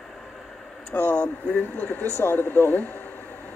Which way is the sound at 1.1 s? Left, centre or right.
Left.